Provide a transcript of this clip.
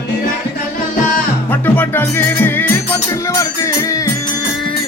పట్టుబట్టలు తీరి పత్తిల్లు పడితే.